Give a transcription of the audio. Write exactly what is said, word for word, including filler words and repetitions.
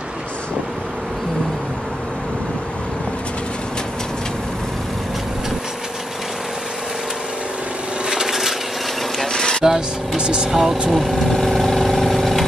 Guys, this is how to.